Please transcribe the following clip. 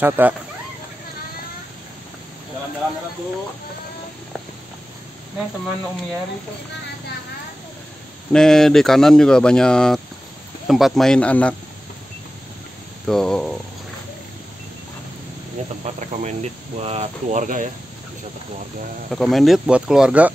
Wisata. Jalan-jalan dulu. Nah, teman Om Yari tuh. Nih di kanan juga banyak tempat main anak. Tuh. Ini tempat recommended buat keluarga ya. Wisata keluarga. Recommended buat keluarga.